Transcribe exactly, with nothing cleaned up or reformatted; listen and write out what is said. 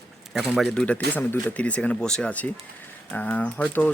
এখন বাজে দুইটা তিরিশ, আমি দুইটা তিরিশ এখানে বসে আছি। হয়তো।